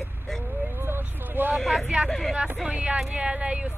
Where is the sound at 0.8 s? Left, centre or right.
Right.